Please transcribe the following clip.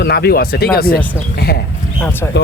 নাভিও আছে, ঠিক আছে। হ্যাঁ। আচ্ছা।